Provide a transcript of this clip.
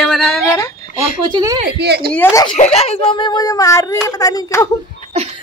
बनाया मेरा और कुछ नहीं है कि ये देखिएगा, इस मम्मी मुझे मार रही है, पता नहीं क्यों।